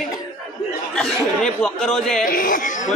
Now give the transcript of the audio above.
రేపు ఒక్కరోజే.